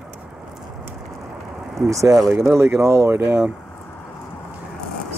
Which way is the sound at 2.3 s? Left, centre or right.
Right.